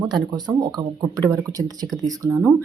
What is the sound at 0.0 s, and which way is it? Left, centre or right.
Speech, centre.